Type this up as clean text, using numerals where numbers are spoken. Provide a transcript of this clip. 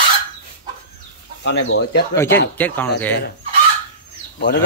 Con này bữa chết. Ôi chết con rồi kìa. Bữa nó.